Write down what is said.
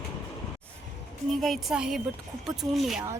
निघायचं आहे, बट खूपच ऊन आहे आज.